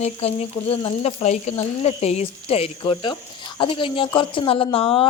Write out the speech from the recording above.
കഞ്ഞി കൂടുതൽ നല്ല ഫ്രൈക്ക് നല്ല ടേസ്റ്റ് ആയിരിക്കും കേട്ടോ. അത് കഴിഞ്ഞാൽ കുറച്ച് നല്ല.